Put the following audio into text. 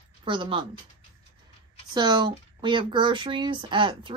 for the month. So we have groceries at